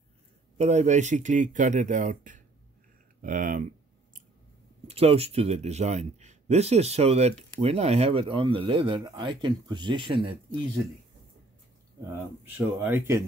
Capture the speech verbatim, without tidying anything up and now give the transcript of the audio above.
But I basically cut it out um, close to the design. This is so that when I have it on the leather, I can position it easily. Um, so I can